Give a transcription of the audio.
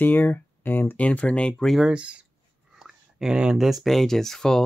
Seer and Infernape Reverse. And then this page is full